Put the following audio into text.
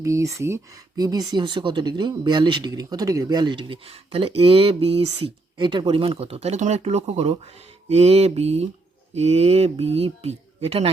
PBC হচ্ছে কত degree? 42 degree. কত ডিগ্রি? 42 ডিগ্রি। তাহলে ABC এইটার পরিমাণ কত? তাহলে তোমরা একটু লক্ষ্য করো, ABP এটা।